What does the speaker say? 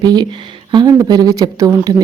ఆనంద భైరవి చెప్తూ ఉంటుంది.